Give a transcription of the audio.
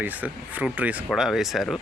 Fruit trees కూడా వేశారు.